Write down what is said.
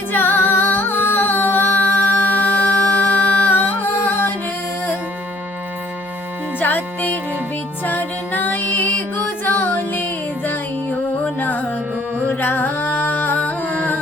যার জাতের বিচার নাই গো, জলে যাইও না গোরা।